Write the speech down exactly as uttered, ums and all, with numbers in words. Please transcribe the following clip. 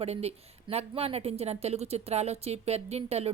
పడింది. నగ్మా నటించిన తెలుగు చిత్రాలు పెద్దింటల్లుడు.